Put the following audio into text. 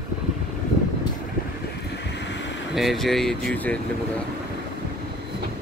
NC 750 bu da.